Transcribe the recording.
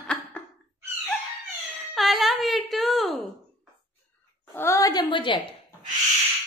I love you too. Oh, Jumbo Jet.